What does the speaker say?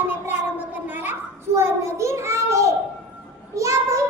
प्रारंभ करणारा सुवर्ण दिन आहे. या.